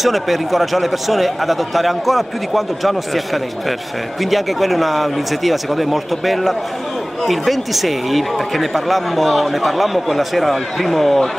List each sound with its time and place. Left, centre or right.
0.0 s speech: centre
4.2 s speech: centre